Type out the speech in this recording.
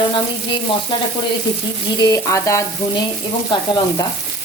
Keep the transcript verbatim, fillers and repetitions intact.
কারণ আমি যে মশলাটা করে রেখেছি, জিরে, আদা, ধনে এবং কাঁচা লঙ্কা।